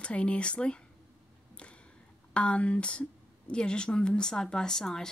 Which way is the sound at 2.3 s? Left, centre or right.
Centre.